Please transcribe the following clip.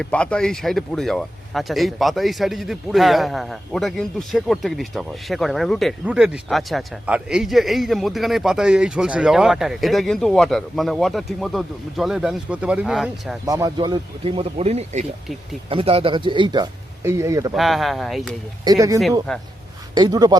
পাতা এই সাইডে পুড়ে যাওয়া। এই পাতা এই সাইডে যদি পুড়ে যায়, ওটা কিন্তু শেকড় থেকে ডিস্টার্ব হয়। শেকড়ে মানে রুটের। রুটের ডিস্টার্ব। আচ্ছা আচ্ছা। আর এই যে মধ্যখানে পাতা এই ঝলসে যাওয়া, এটা কিন্তু ওয়াটার, মানে ওয়াটার ঠিক মতো জলে ব্যালেন্স করতে পারিনি আমি, বা আমার জলে ঠিক মতো পড়িনি, এইটা। ঠিক ঠিক। আমি তা দেখাচ্ছি, এইটা এই একটা পাতা। হ্যাঁ হ্যাঁ হ্যাঁ, এই যে এটা কিন্তু এই দুটো।